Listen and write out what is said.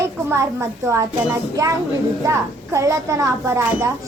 ಕುಮಾರ್ ಮತ್ತು ಆತನ ಗ್ಯಾಂಗ್ ವಿರುದ್ಧ ಕಳ್ಳತನ ಅಪರಾಧ.